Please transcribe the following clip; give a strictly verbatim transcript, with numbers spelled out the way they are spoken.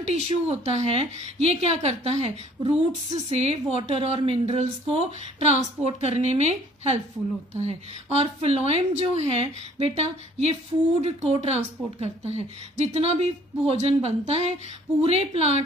Tissue होता है ये क्या करता है, रूट्स से वाटर और मिनरल्स को ट्रांसपोर्ट करने में हेल्पफुल होता है। और फ्लोएम जो है बेटा ये फूड को ट्रांसपोर्ट करता है। जितना भी भोजन बनता है पूरे प्लांट।